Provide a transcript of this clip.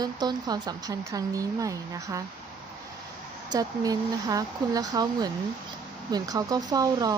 ริ่มต้นความสัมพันธ์ครั้งนี้ใหม่นะคะ Judgment นะคะ คุณและเขาเหมือนเขาก็เฝ้ารอ